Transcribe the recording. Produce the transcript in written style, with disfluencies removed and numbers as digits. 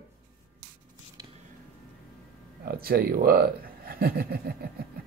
I'll tell you what.